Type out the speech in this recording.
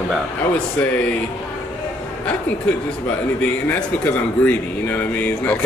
About? I would say I can cook just about anything, and that's because I'm greedy. You know what I mean? It's not